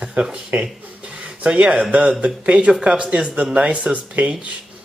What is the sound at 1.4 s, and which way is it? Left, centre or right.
Speech, right.